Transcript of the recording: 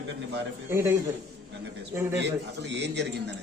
నీ భార్య పేరు? వెంకటేశ్వరి. వెంకటేశ్వరి. అసలు ఏం జరిగిందని?